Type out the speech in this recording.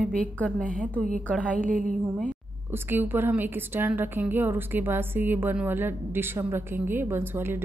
Bake करना है। तो ये कढ़ाई ले ली हूँ मैं, उसके ऊपर हम एक स्टैंड रखेंगे और उसके बाद से ये बन वाला डिश हम रखेंगे, बंस वाले।